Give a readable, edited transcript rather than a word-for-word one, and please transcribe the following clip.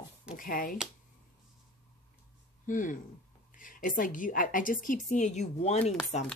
Okay. It's like I just keep seeing you wanting something.